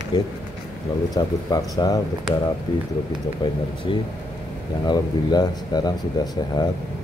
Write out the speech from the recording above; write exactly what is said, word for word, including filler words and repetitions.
Lalu cabut paksa untuk terapi hidrogen Joko Energi yang alhamdulillah sekarang sudah sehat.